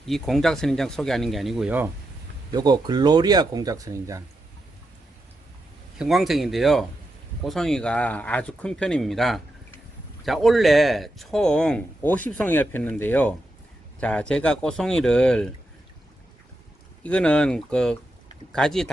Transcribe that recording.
이 공작선인장 소개하는 게 아니고요. 요거 글로리아 공작선인장 형광색인데요. 꽃송이가 아주 큰 편입니다. 자, 원래 총 50송이가 폈는데요. 자, 제가 꽃송이를 이거는 그 가지.